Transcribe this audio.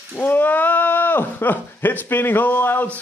Whoa! It's spinning all out.